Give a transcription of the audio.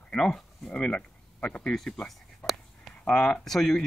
You know, I mean, like a PVC plastic pipe. So you